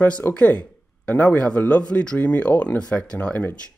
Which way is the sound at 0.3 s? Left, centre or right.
Centre.